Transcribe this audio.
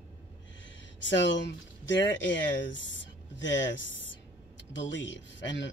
So there is this belief, and